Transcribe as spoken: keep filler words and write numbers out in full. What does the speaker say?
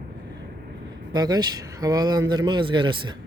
Bagaj havalandırma ızgarası.